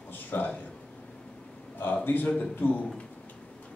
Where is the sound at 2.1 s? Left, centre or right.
Left.